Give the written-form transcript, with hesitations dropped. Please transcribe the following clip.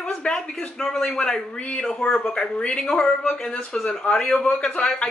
It was bad because normally when I read a horror book, I'm reading a horror book, and this was an audiobook, and so I